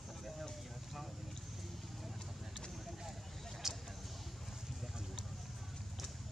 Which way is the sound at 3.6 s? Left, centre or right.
Centre.